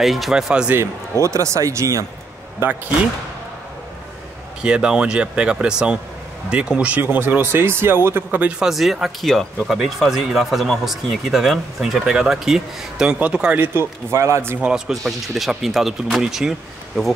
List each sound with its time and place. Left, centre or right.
0.0 s speech: centre
1.2 s speech: right
2.6 s speech: right
4.6 s speech: centre; by 8.4 s right
8.4 s speech: centre
13.6 s speech: right
14.6 s speech: centre